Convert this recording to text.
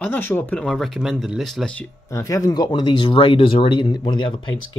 I'm not sure I'll put it on my recommended list, unless you, if you haven't got one of these Raiders already in one of the other paint schemes.